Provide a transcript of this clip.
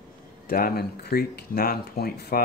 Diamond Creek 9.5.